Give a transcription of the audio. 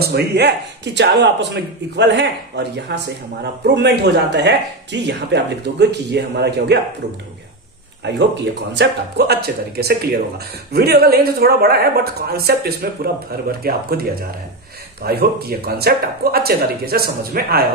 वही है कि चारों आपस में इक्वल हैं और यहां से हमारा प्रूवमेंट हो जाता है कि यहां पे आप लिख दोगे कि ये हमारा क्या हो गया, प्रूव्ड हो गया। I hope कि ये कॉन्सेप्ट आपको अच्छे तरीके से क्लियर होगा। वीडियो का लेंथ थोड़ा बड़ा है बट कॉन्सेप्ट इसमें पूरा भर भर के आपको दिया जा रहा है। तो I hope कि ये कॉन्सेप्ट आपको अच्छे तरीके से समझ में आया।